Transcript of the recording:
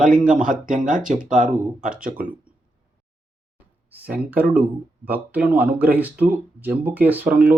జలలింగ మహత్యంగా చెప్తారు అర్చకులు. శంకరుడు భక్తులను అనుగ్రహిస్తూ జంబుకేశ్వరంలో